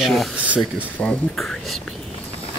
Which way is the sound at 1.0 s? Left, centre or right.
Left.